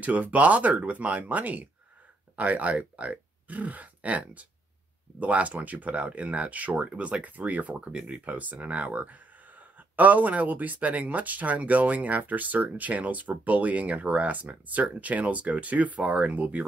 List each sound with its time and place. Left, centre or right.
0.0 s speech: right
7.7 s speech: right